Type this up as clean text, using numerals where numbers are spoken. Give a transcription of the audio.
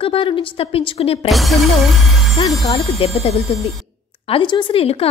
బారి నుంచి తప్పించుకునే ప్రయత్నంలో దాని కాలుకు దెబ్బ తగులుతుంది. అది చూసిన ఎలుక.